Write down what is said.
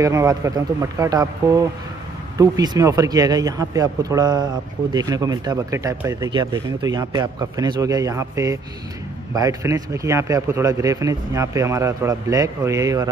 अगर मैं बात करता हूँ तो मडगार्ड आपको 2 पीस में ऑफर किया गया है। यहाँ पे आपको थोड़ा आपको देखने को मिलता है बकेट टाइप का, जैसे कि आप देखेंगे तो यहाँ पे आपका फिनिश हो गया, यहाँ पे वाइट फिनिश, बाकी यहाँ पे आपको थोड़ा ग्रे फिनिश, यहाँ पे हमारा थोड़ा ब्लैक और यही और।